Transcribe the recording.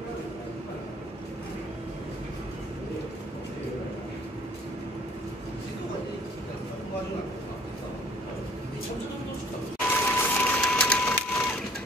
めちゃめちゃ楽しかった。